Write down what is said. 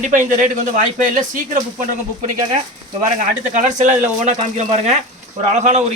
கண்டிப்பாக இந்த ரேட்டுக்கு வந்து வாய்ப்பே இல்லை. சீக்கிரம் புக் பண்ணுறவங்க புக் பண்ணிக்கோங்க. இப்போ பாருங்க, அடுத்த கலர்ஸ் எல்லாம் இதில் ஒவ்வொன்றா காமிக்கிறோம் பாருங்க. ஒரு அழகான ஒரு